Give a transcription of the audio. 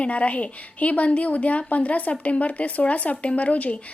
येणार आहे. ही बंदी उद्या 15 सप्टेंबर ते 16 सप्टेंबर रोजी.